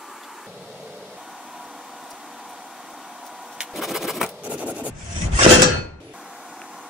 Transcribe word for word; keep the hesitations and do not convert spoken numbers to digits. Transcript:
(no speech)